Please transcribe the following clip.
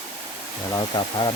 เดี๋ยวเรากลับพากัน